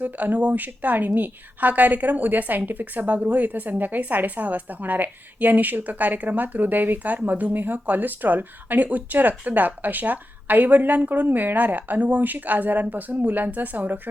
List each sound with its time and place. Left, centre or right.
0.0 s a woman's voice: right